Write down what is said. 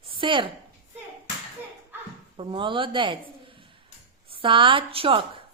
Сир. Молодець. Сачок.